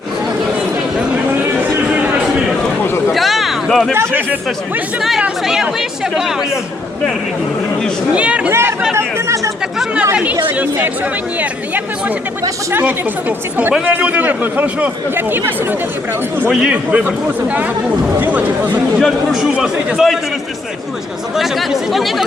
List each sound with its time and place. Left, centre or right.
3.1 s a sound: centre
3.9 s a man's voice: right
8.1 s a man's voice: centre
9.0 s speech: right
9.7 s a man's voice: centre
11.3 s a man's voice: right
16.5 s a man's voice: centre
18.9 s a man's voice: centre
21.3 s a man's voice: centre